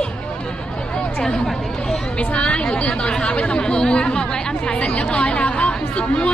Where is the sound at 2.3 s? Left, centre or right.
Left.